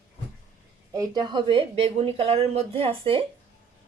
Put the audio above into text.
এইটা হবে বেগুনি কালারের মধ্যে আছে।